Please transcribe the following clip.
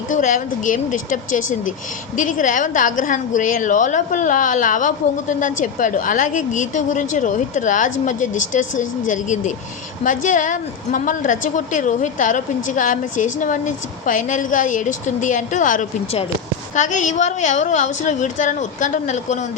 Revanth గేమ్ను disturb చేసింది. దీనికి రేవంత్ ఆగ్రహానికి గురయ్యాడు. లోలోపల లావా పొంగుతుందని చెప్పాడు. అలాగే గీతూ గురించి రోహిత్, రాజ్ మధ్య డిస్కషన్ జరిగింది. మధ్య మమ్మల్ని రెచ్చగొట్టి రోహిత్ ఆరోపించగా ఆమె చేసినవన్నీ ఫైనల్గా ఏడుస్తుంది అంటూ ఆరోపించాడు. కాగా ఈ వారం ఎవరు హౌస్లో వీడతారని ఉత్కంఠ నెలకొని ఉంది.